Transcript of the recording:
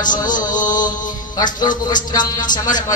वस्त्रोपवस्त्रं समर्पयामि।